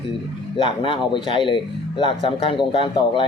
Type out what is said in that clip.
คือหลักนะเอาไปใช้เลย หลักสำคัญของการตอกลาย